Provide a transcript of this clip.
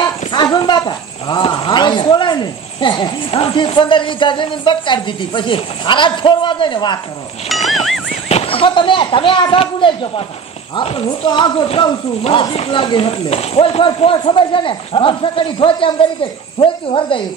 હા બાપા. હા હા, બોલાય ને. આમથી 15 વીઘા જમીન બટકાડી દીધી, પછી હારા છોડવા દે ને વાત કરો. તો તમે આઘા કુડાઈ ગયો પાછા. હા, પણ હું તો આગો જ રહું છું, મને બીક લાગે એટલે. કોઈ કોઈ ફોર ખબર છે ને, હમસકડી ધોતી આમ કરી કે ધોતી હરગાઈ.